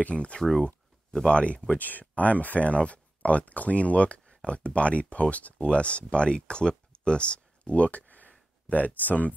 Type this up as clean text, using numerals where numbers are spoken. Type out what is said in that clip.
Sticking through the body, which I'm a fan of. I like the clean look. I like the body post-less, body clipless look that some